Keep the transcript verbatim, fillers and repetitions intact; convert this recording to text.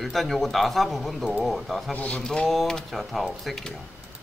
일단 요거 나사 부분도 나사 부분도 제가 다 없앨게요.